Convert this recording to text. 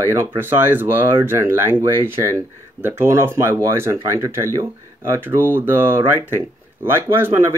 precise words and language and the tone of my voice and trying to tell you to do the right thing. Likewise, whenever